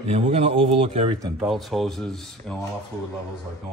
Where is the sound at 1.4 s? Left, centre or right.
Centre.